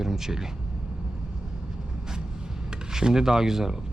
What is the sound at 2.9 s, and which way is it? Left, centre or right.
Speech, centre.